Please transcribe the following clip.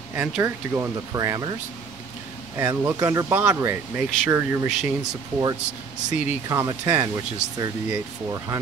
Enter to go into the parameters and look under baud rate. Make sure your machine supports CD, 10, which is 38400.